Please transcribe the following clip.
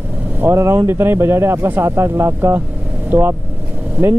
और अराउंड इतना ही बजट है आपका 7-8 लाख का, तो आप।